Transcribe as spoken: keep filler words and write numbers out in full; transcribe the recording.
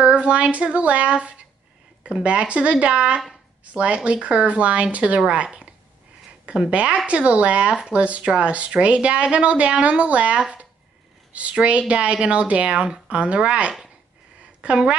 Curved line to the left, come back to the dot, slightly curved line to the right. Come back to the left, let's draw a straight diagonal down on the left, straight diagonal down on the right. Come right.